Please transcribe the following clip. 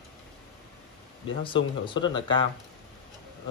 Biến áp xung hiệu suất rất là cao.